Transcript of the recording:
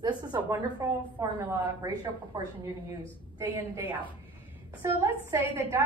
This is a wonderful formula, ratio proportion you can use day in and day out. So let's say that